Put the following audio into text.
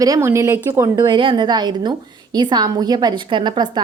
ഇവരെ മുന്നിലേക്ക് കൊണ്ടുവരിക എന്നതായിരുന്നു ഈ സാമൂഹ്യ പരിഷ്കരണ.